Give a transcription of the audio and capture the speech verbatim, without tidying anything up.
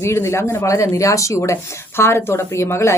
വീഴുന്നില്ല. അങ്ങനെ വളരെ നിരാശയോടെ ഭാരത്തോടെ പ്രിയ മകളെ.